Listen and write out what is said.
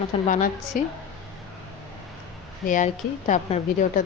মতন বানাচ্ছি এই আর কি। তা আপনার ভিডিওটা।